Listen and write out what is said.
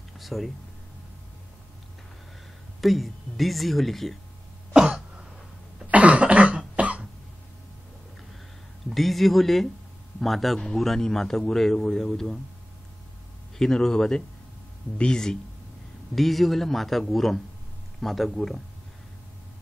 Sorry. Toi dizzy hoilé ki? Dizzy hoilé matá gúrani, matá gúrai ere fori zagói de. Hínore hoiba de dizzy. Dizzy hoilé matá gúron, matá gúron.